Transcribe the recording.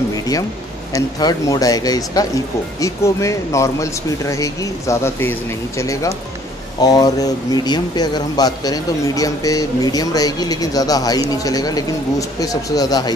Medium and third mode आएगा इसका eco. Eco में नॉर्मल स्पीड रहेगी, ज़्यादा तेज़ नहीं चलेगा। और मीडियम पे अगर हम बात करें तो मीडियम पे मीडियम रहेगी लेकिन ज़्यादा हाई नहीं चलेगा, लेकिन बूस्ट पे सबसे ज़्यादा हाई।